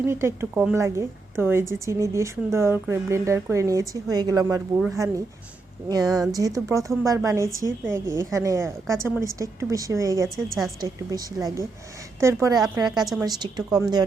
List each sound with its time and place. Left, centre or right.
0.0 s a woman's voice: centre
10.2 s speech: centre
11.1 s a woman's voice: centre
12.5 s speech: centre
13.2 s a woman's voice: centre